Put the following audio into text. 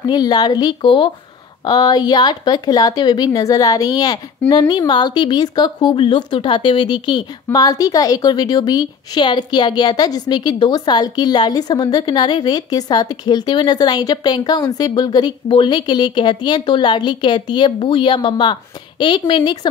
अपनी लाडली को याट पर खिलाते हुए भी नजर आ रही हैं। नन्ही मालती भी इसका खूब लुत्फ उठाते हुए दिखी। मालती का एक और वीडियो भी शेयर किया गया था जिसमें कि 2 साल की लाडली समुद्र किनारे रेत के साथ खेलते हुए नजर आई। जब प्रियंका उनसे बुल्गारी बोलने के लिए कहती हैं तो लाडली कहती है बू या मम्मा। एक में निक।